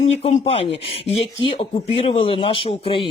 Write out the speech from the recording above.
Компанії, які окупірували нашу Україну.